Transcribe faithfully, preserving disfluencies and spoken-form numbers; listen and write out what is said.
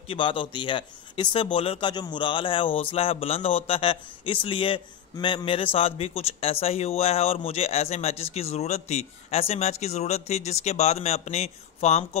की बात होती है। इससे बॉलर का जो मुराल है, हौसला है, बुलंद होता है। इसलिए मैं मेरे साथ भी कुछ ऐसा ही हुआ है और मुझे ऐसे मैचेस की ज़रूरत थी, ऐसे मैच की ज़रूरत थी जिसके बाद मैं अपनी फॉर्म को।